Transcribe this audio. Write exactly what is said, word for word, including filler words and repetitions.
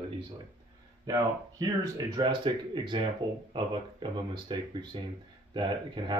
Easily. Now, here's a drastic example of a, of a mistake we've seen that can happen.